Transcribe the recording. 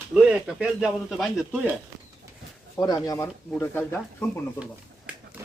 লইয়া একটা ফেল দিয়ে আপাতত বাইন্দে তুই পরে আমি আমার বোর্ডের কাজটা সম্পূর্ণ করবো।